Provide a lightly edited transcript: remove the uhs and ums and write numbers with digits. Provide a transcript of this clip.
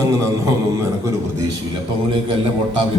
അങ്ങ് നന്നോന്നൊന്നും എനക്കൊരു പ്രതീക്ഷയില്ല. അപ്പം അങ്ങനെയൊക്കെ എല്ലാം പൊട്ടാ.